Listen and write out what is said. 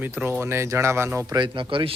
મિત્રોને જણાવવાનો પ્રયત્ન કરીશ.